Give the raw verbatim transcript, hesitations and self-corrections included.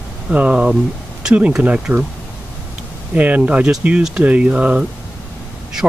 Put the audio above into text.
um, tubing connector, and I just used a uh, sharp